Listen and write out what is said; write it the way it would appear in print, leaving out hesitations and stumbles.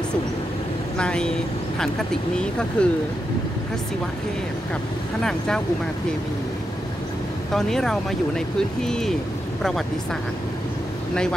สูง ในฐานคตินี้ก็คือพระศิวะเทพกับพระนางเจ้าอุมาเทวี ตอนนี้เรามาอยู่ในพื้นที่ประวัติศาสตร์ ใน